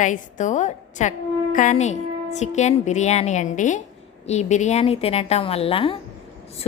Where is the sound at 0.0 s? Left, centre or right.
Left.